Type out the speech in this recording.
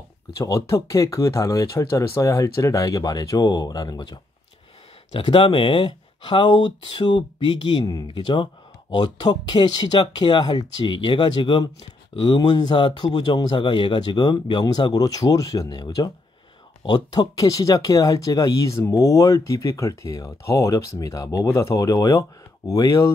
그쵸? 어떻게 그 단어의 철자를 써야 할지를 나에게 말해줘 라는 거죠. 자, 그 다음에 how to begin, 그죠? 어떻게 시작해야 할지. 얘가 지금 의문사 to부정사가 얘가 지금 명사구로 주어로 쓰였네요. 그죠? 어떻게 시작해야 할지가 is more difficult예요. 더 어렵습니다. 뭐보다 더 어려워요? Where.